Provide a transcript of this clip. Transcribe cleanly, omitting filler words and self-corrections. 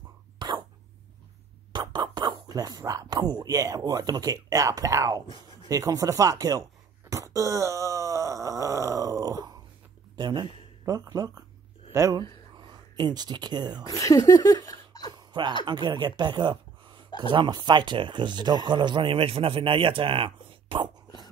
Left, right, pull, yeah, all right, double kick, yeah, pow. Here come for the fart kill. Oh. Down then. Look, look. Down. Insta kill. Right, I'm gonna get back up. Because I'm a fighter. Because you don't call us Ronnie Ridge for nothing now yet.